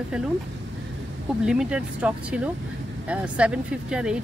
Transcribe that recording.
ফেলুন, খুব limited stock ছিল। 750 আর 8।